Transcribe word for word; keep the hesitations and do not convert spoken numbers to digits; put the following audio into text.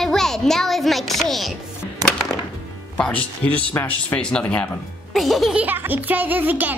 Red, now is my chance. Wow, just he just smashed his face, nothing happened. Yeah. You try this again.